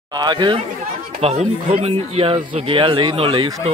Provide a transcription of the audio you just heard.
Frage, warum kommen ihr so gern no Leestoff?